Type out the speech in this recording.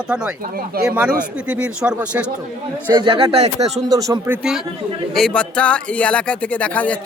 কথা নয়, এ মানুষ পৃথিবীর সর্বশ্রেষ্ঠ। সেই জায়গাটা একটা সুন্দর সম্প্রীতি, এই বার্তা এই এলাকা থেকে দেখা যাচ্ছে।